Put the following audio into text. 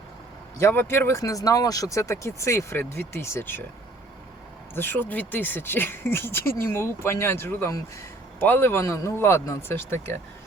Я, во-первых, не знала, що це такі цифри 2000. За що 2000? Я не можу понять, що там паливо. Ну ладно, це ж таке.